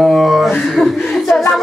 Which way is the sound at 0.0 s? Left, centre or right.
Centre.